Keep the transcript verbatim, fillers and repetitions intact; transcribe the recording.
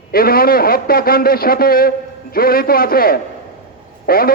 এ ধরনের হত্যাকাণ্ডের সাথে জড়িত আছে।